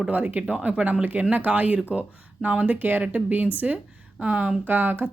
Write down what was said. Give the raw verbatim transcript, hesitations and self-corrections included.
போட்டு வதக்கிட்டோம். இப்போ நம்மளுக்கு என்ன காய் இருக்கோ, நான் வந்து கேரட்டு, பீன்ஸு, க.